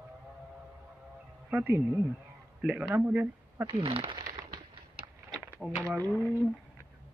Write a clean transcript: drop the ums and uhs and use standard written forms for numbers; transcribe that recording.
Fatini. Pelik kat nama dia ni. Fatini. Umur baru.